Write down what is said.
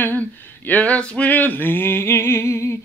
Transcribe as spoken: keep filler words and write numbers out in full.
Yes, we're leaning.